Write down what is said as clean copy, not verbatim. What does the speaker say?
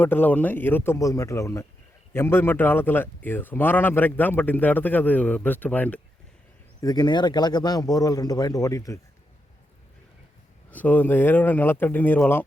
மீட்டரில் ஒன்று, 29 மீட்டரில் ஒன்று, 80 மீட்டர் ஆழத்தில். இது சுமாரான பிரேக் தான். பட் இந்த இடத்துக்கு அது பெஸ்ட்டு பாயிண்ட்டு. இதுக்கு நேராக கிழக்க தான் போர்வெல் 2 பாயிண்ட் ஓடிட்டுருக்கு. ஸோ இந்த ஏரியாவோட நிலத்தடி நீர் வளம்.